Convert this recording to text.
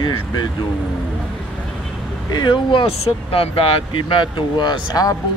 يجبد. إيه هو السلطة من بعد كي ماتوا أصحابه.